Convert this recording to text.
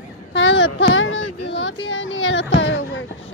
I'm a part of the Lafayette, Indiana fireworks.